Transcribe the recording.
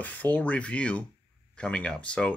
A full review coming up. So